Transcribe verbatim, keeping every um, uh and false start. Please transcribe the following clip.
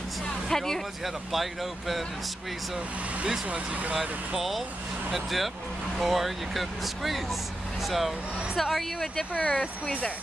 The Had you old ones you had to bite open and squeeze them. These ones you can either pull and dip, or you can squeeze. So. So are you a dipper or a squeezer?